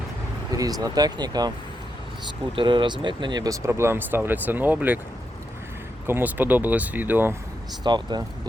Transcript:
Різна техніка. Скутери розмитнені, без проблем ставляться на облік. Кому сподобалось відео, ставте, будь